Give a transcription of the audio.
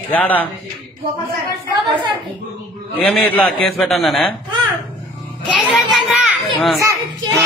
యాడా? ఏమి ఇట్లా కేసు పెట్టానే?